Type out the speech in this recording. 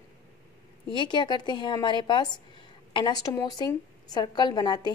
ये क्या करते हैं, हमारे पास एनास्टोमोसिंग सर्कल बनाते।